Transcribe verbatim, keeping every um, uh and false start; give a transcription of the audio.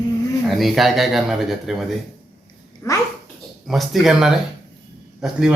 आणि काय काय करणार आहे जत्रेमध्ये? मस्ती करणार आहे. कसली?